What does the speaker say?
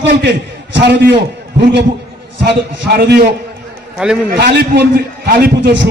সকলকে শারদীয় দুর্গা, শারদীয় কালী পুজোর।